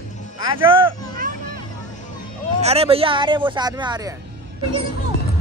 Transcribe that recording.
आ जाओ। अरे भैया आ रहे हैं, वो साथ में आ रहे हैं।